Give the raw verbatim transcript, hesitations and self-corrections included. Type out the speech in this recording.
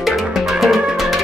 (no speech)